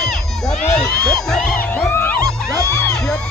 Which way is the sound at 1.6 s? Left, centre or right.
Left.